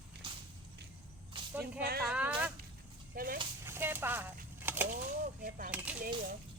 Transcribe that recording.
ต้นแค่ป่า ใช่ไหม แค่ป่า โอ้แค่ป่ามันขึ้นเองเหรอ?